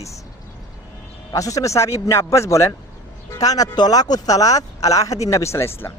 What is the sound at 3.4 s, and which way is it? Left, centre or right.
Speech, left.